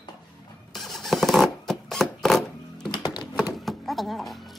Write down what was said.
Cố tình.